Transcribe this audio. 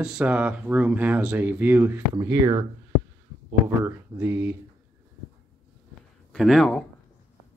This room has a view from here over the canal.